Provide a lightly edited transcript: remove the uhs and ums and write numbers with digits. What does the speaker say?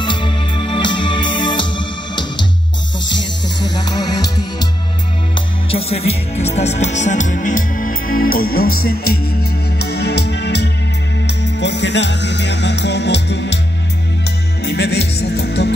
Cuando sientes el amor en ti, yo sé bien que estás pensando en mí, hoy lo sentí, porque nadie me ama como tú, ni me besa tanto.